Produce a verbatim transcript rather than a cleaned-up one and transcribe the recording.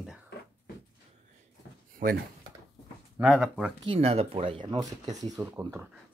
Bueno, nada por aquí, nada por allá. No sé qué se hizo el control.